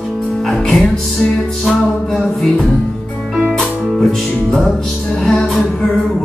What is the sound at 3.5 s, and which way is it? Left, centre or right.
Music, centre.